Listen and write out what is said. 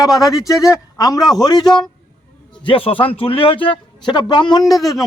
বাধা দিচ্ছে যে আমরা হরিজন, যে শ্মশান চুল্লি হয়েছে সেটা ব্রাহ্মণদের জন্য।